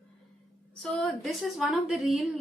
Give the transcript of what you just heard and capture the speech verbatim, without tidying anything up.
So this is one of the reel.